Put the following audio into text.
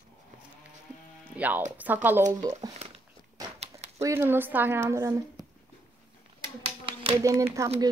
Ya sakal oldu. Buyurunuz Sahra Nur Hanım. Dedenin tam